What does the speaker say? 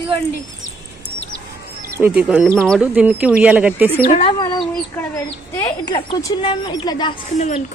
ఇదిగోండి మావాడు దీనికి ఉయ్యాల కట్టేసిండు. ఇక్కడ మనం ఇక్కడ పెడితే ఇట్లా కూర్చున్నాం, ఇట్లా దాచుకున్నాం అనుకో.